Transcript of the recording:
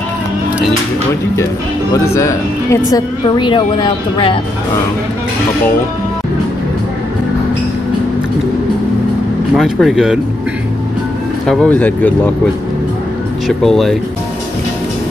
And what'd you get? What is that? It's a burrito without the wrap. Oh, a bowl. Mine's pretty good. I've always had good luck with Chipotle.